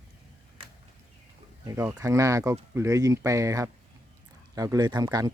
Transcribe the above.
นี่ก็ข้างหน้าก็เหลือยิงแปรครับ เราก็เลยทำการ